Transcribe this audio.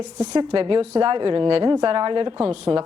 Pestisit ve biyosidal ürünlerin zararları konusunda.